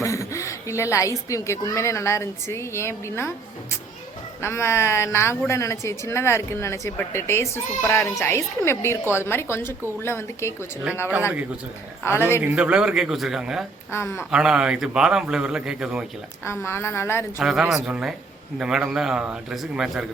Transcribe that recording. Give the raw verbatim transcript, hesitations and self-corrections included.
இல்லை இல்லை, ice cream cake உண்மையிலே நல்லா இருந்துச்சு. ஏன் அப்படின்னா நம்ம நான் கூட நினச்சேன் சின்னதாக இருக்குன்னு நினச்சேன். பட் டேஸ்ட் சூப்பராக இருந்துச்சு. ஐஸ்கிரீம் எப்படி இருக்கும் அது மாதிரி கொஞ்சம் உள்ளே வந்து கேக் வச்சுருந்தாங்க, அவ்வளோதான். கேக் வச்சிருக்காங்க. அது வந்து இந்த ஃப்ளேவர் கேக் வச்சிருக்காங்க. ஆமாம். ஆனால் இது பாதாம் ஃப்ளேவரில் கேக் எதுவும் வைக்கல. ஆமாம், ஆனால் நல்லா இருந்துச்சு. அதை தான் நான் சொன்னேன், இந்த மேடம் தான் ட்ரெஸ்ஸுக்கு மேட்சாக இருக்குது.